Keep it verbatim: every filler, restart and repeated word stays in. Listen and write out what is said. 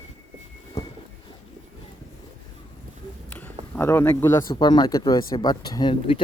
আরও অনেকগুলা super market রয়েছে, বাট দুইটা।